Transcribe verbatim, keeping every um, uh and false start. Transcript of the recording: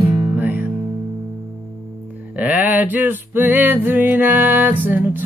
Man, I just spent three nights in a